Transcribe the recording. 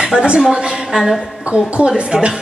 私もこうですけど。